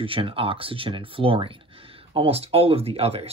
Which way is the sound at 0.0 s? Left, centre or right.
Centre.